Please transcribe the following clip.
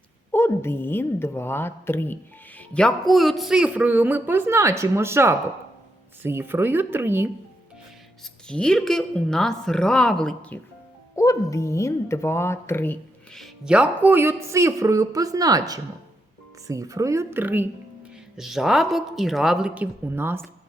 1, 2, 3. Якою цифрою ми позначимо жабок? Цифрою 3. Скільки у нас равликів? 1, 2, 3. Якою цифрою позначимо? Цифрою 3. Жабок і равликів у нас